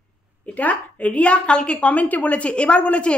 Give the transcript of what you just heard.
এটা রিয়া কালকে কমেন্টে বলেছে, এবার বলেছে।